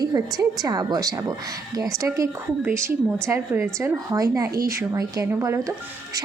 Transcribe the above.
হচ্ছে চা বসাবো। গ্যাসটাকে খুব বেশি মোছার প্রয়োজন হয় না এই সময়, কেন বলো তো?